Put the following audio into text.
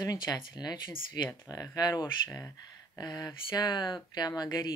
Замечательная, очень светлая, хорошая, вся прямо горит.